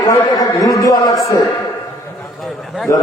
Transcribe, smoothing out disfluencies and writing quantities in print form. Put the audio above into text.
কয় টাকা ঘুষ দেওয়া লাগছে?